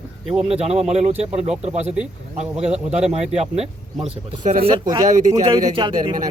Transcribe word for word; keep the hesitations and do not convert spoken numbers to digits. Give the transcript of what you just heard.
એવું અમને જાણવા મળેલું છે, પણ ડૉક્ટર પાસેથી આ વગ- વધારે માહિતી આપને મળશે પછી. સર, અંદર પૂજા વિધિ ચાલી રહી છે દરમિયાન.